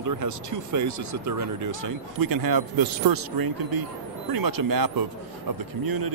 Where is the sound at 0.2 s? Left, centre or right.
Right.